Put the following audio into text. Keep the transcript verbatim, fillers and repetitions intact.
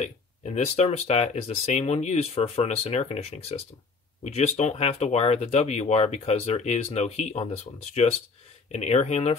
And this thermostat is the same one used for a furnace and air conditioning system. We just don't have to wire the W wire because there is no heat on this one. It's just an air handler.